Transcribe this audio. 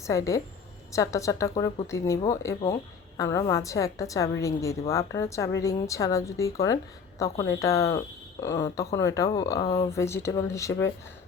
সাইডে চারটা চারটা করে পুঁতি নিব এবং আমরা মাঝে একটা চাবি রিং দিয়ে দিব। আপনারা চাবি রিং ছাড়া যদি করেন তখন এটাও ভেজিটেবল হিসেবে।